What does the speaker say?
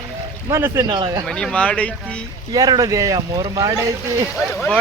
ಮನಸ್ಸಿನೊಳಗ ಮನಿ ಮಾಡೈತಿ. ಎರಡು ಧ್ಯೇಯ ಮೂರು ಮಾಡೈತಿ.